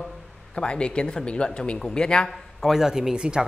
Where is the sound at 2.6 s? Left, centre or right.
Centre.